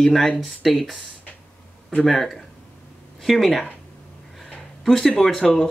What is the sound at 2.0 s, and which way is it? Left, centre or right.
Speech, centre.